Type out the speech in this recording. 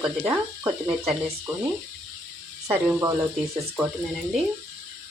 కొద్దిగా కొత్తిమీర చల్లేసుకొని సర్వింగ్ బౌల్లో తీసేసుకోవటమేనండి.